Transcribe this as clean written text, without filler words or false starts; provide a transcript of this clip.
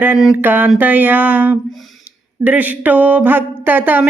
കാന്തയാ ദൃഷ്ടോ ഭക്തതമേ.